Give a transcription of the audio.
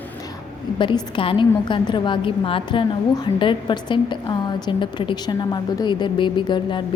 ಬರೀ ಸ್ಕ್ಯಾನಿಂಗ್ ಮುಖಾಂತರವಾಗಿ ಮಾತ್ರ ನಾವು 100% ಜೆಂಡರ್ ಪ್ರಿಡಿಕ್ಷನ್ನ ಮಾಡ್ಬೋದು, either baby girl R.